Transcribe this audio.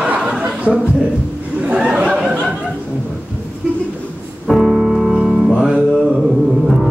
Is that Pip? Sounds like Pip. My love.